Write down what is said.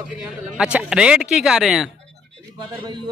अच्छा, रेट की कर रहे हैं?